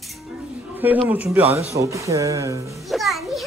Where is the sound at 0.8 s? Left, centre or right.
Centre.